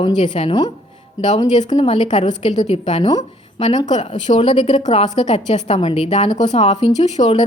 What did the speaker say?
Down చేశాను. Down చేసుకుని మళ్ళీ కర్వ్ స్కేల్తో తిప్పాను. మనం షోల్డర్ దగ్గర క్రాస్గా కట్ చేస్తామండి. దానికోసం half inch shoulder.